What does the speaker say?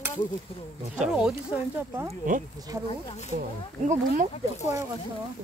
자루 어디 있어, 현주 아빠? 어? 자루? 이거 못 먹, 갖고 와요, 가서.